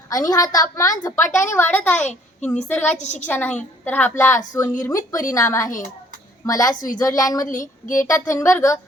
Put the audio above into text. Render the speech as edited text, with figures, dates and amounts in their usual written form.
आणि हा तापमान झपाट्याने वाढत आहे. ही निसर्गाची शिक्षा नाही, तर हा आपला स्वनिर्मित परिणाम आहे. मला स्वित्झर्लंडमधली ग्रेटा थनबर्ग.